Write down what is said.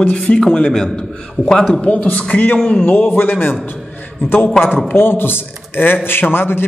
Modifica um elemento. O quatro pontos cria um novo elemento. Então o quatro pontos é chamado de